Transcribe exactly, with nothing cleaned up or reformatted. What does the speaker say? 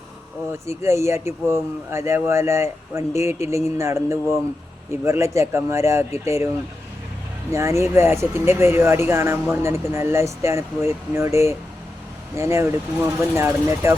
ഓസിക്ക് കയ്യാട്ടി പോവും. അതേപോലെ വണ്ടി കിട്ടിയില്ലെങ്കിൽ നടന്നു പോവും. ഇവരുടെ ചെക്കന്മാരാക്കി തരും. ഞാൻ ഈ വേഷത്തിന്റെ പരിപാടി കാണാൻ പോകുന്നത് എനിക്ക് നല്ല ഇഷ്ടമാണ് പൂരത്തിനോട്. ഞാൻ എവിടേക്ക് പോകുമ്പോൾ നടന്നിട്ടാണ്.